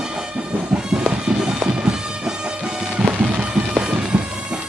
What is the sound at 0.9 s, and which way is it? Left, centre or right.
Music, right.